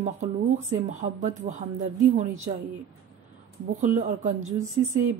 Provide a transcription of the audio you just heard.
मखलूक से मोहब्बत व हमदर्दी होनी चाहिए। बुख़्ल और कंजूसी से।